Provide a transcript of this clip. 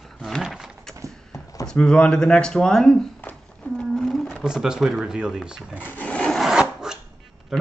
All right. Let's move on to the next one. What's the best way to reveal these, you think? They're